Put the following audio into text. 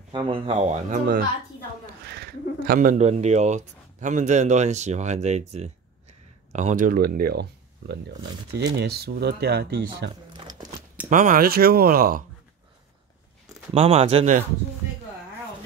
他们好玩，他们轮流，他们真的都很喜欢这一只，然后就轮流轮流那个。姐姐，你的书都掉在地上，妈妈就缺货了。妈妈真的。出那个还有。